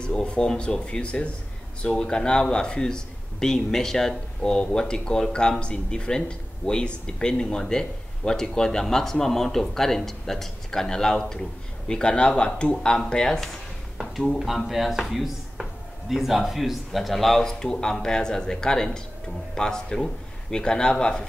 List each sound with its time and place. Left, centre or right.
0.0 s speech: centre
13.9 s a sound: centre
14.7 s speech: centre